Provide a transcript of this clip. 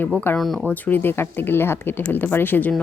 নেব, কারণ ও ছুরি দিয়ে কাটতে গেলে হাত কেটে ফেলতে পারে, সেজন্য।